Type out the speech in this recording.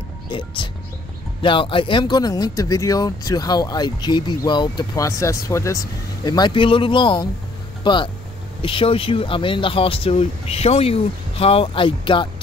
it. Now, I am going to link the video to how I JB Weld the process for this. It might be a little long, but it shows you I'm in the hostel, showing you how I got.